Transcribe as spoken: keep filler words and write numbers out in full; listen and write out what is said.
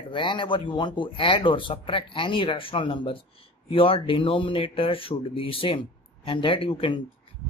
Whenever you want to add or subtract any rational numbers, your denominator should be same, and that you can.